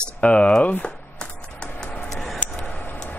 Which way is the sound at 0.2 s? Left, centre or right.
Left.